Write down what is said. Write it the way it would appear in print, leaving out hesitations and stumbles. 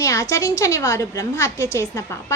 ఆచరించని వారు బ్రహ్మహత్య చేసిన పాపాన్ని.